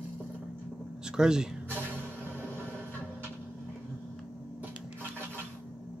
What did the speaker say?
It's crazy.